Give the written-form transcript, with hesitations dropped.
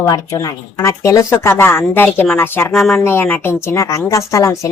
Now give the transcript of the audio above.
అర్జున్ అని. మనకు తెలుసు కదా అందరికి, మన శరణమన్నయ్య నటించిన రంగస్థలం.